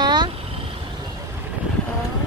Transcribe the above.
Ha?